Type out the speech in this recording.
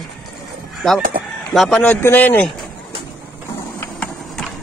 Napanood ko na yun eh.